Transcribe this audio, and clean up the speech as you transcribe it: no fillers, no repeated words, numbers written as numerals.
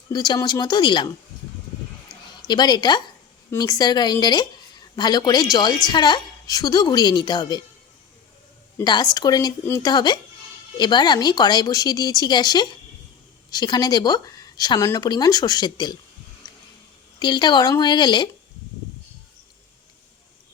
2 চামচ মতো দিলাম। এবার এটা মিক্সার গ্রাইন্ডারে ভালো করে জল ছাড়া শুধু ঘুরিয়ে নিতে হবে, ডাস্ট করে নিতে হবে। এবার আমি কড়াই বসিয়ে দিয়েছি গ্যাসে, সেখানে দেব সামান্য পরিমাণ সর্ষের তেল। তেলটা গরম হয়ে গেলে।